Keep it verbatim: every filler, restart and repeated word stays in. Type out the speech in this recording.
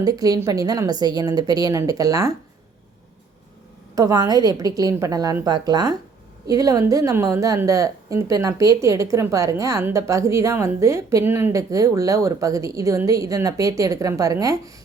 வந்து க்ளீன் பண்ணி தான் நம்ம செய்யணும் இந்த பெரிய நண்டுக்கெல்லாம். இப்போ வாங்க இதை எப்படி க்ளீன் பண்ணலான்னு பார்க்கலாம். இதில் வந்து நம்ம வந்து அந்த இப்போ நான் பேத்து எடுக்கிறேன் பாருங்கள், அந்த பகுதி தான் வந்து பெண் நண்டுக்கு உள்ள ஒரு பகுதி. இது வந்து இதை நான் பேத்து எடுக்கிறேன் பாருங்கள்.